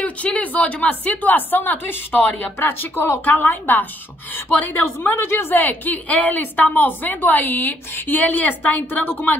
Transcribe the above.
Utilizou de uma situação na tua história para te colocar lá embaixo. Porém, Deus manda dizer que Ele está movendo aí e Ele está entrando com uma